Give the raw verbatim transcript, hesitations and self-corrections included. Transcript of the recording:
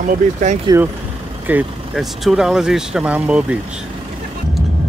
Mambo Beach, thank you. Okay, it's two dollars each to Mambo Beach.